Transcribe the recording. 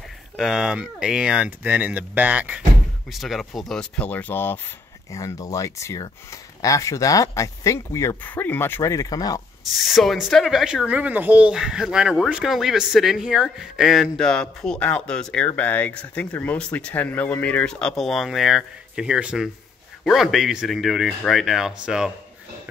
And then in the back, we still got to pull those pillars off and the lights here. After that, I think we are pretty much ready to come out. So instead of actually removing the whole headliner, we're just going to leave it sit in here and pull out those airbags. I think they're mostly 10 millimeters up along there. You can hear some, we're on babysitting duty right now, so.